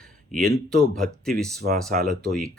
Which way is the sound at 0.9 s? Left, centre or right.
Centre.